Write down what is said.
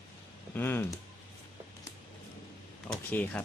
โอเคครับ